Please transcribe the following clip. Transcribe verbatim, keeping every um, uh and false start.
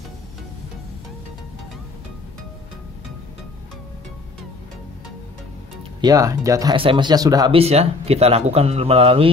Ya, jatah S M S-nya sudah habis ya. Kita lakukan melalui